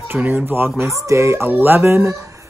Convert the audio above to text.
Afternoon Vlogmas day 11.